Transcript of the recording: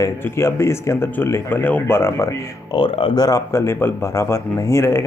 है, क्योंकि अभी इसके अंदर जो लेवल है वो बराबर है। और अगर आपका लेवल बराबर नहीं रहेगा।